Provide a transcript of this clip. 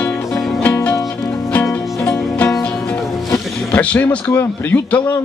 Прощай, Москва, приют талант.